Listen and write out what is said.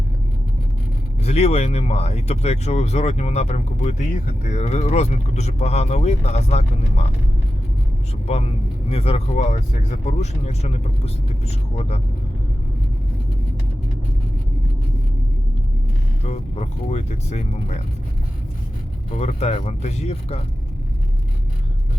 З лівої нема. І тобто, якщо ви в зворотньому напрямку будете їхати, розмітку дуже погано видно, а знаку нема. Щоб вам не зарахувалося як за порушення, якщо не пропустите пішохода, то враховуйте цей момент. Повертає вантажівка.